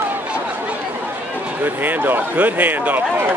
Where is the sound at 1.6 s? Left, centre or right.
Right.